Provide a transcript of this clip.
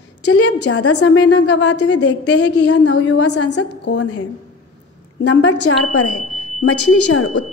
चलिए अब ज़्यादा समय न गंवाते हुए देखते हैं कि यह नवयुवा सांसद कौन है। नंबर 4 पर है मछली शहर।